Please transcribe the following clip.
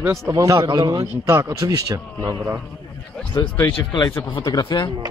Z tobą Tak, ale, tak, oczywiście. Dobra. Stoicie w kolejce po fotografię?